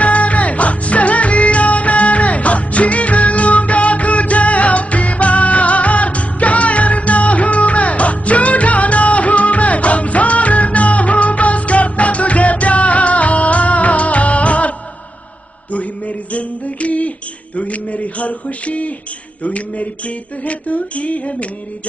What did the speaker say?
मैंने, सह लिया मैंने, छीन लूंगा तुझे अब की बार। कायर ना हूँ मैं, झूठा ना हूँ मैं, कमजोर ना हूँ, बस करता तुझे प्यार। तू ही मेरी जिंदगी, तू ही मेरी हर खुशी, तू ही मेरी प्रीत है, तू ही है मेरी।